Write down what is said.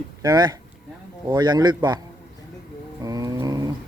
ใช่ไหม โอ้ยังลึกป่ะ ยังลึกอยู่ อืม